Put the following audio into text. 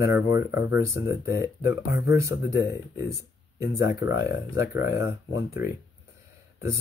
Then our verse of the day is in Zechariah 1:3. This